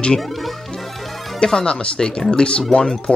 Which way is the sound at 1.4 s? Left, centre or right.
Left.